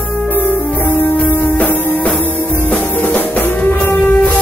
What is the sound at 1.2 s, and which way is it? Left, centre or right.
Music, left.